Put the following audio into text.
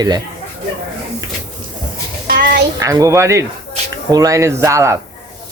আঙ্গবাড়ির হোলাইনের Jalal.